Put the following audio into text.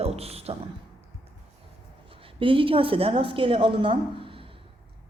30, tamam. Birinci kaseden rastgele alınan